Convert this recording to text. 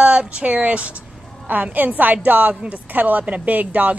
Cherished inside dog who can just cuddle up in a big dog.